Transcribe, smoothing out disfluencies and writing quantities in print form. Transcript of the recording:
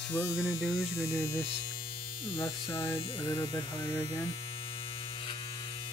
So what we're going to do is we're going to do this left side a little bit higher again.